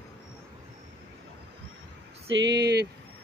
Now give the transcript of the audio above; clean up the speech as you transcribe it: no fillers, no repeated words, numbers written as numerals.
Si.